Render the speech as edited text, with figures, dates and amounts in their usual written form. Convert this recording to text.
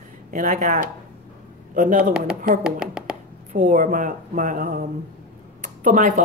And I got another one, the purple one, for my phone.